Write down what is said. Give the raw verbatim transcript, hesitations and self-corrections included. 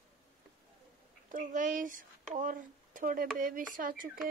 तो गाइस और थोड़े बेबीज आ चुके।